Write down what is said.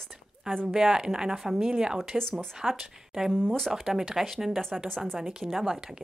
Also wer in einer Familie Autismus hat, der muss auch damit rechnen, dass er das an seine Kinder weitergibt.